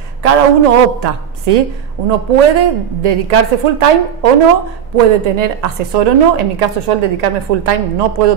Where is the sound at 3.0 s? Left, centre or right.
Right.